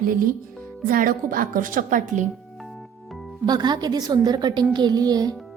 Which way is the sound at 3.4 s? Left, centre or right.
Right.